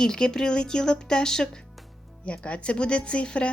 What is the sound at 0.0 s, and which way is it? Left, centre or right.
Speech, centre.